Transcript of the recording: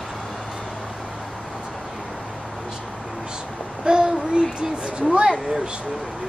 But we just swim. They're swimming.